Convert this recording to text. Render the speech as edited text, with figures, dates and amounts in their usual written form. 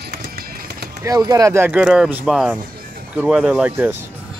Yeah, we gotta have that good herbs, man. Good weather like this.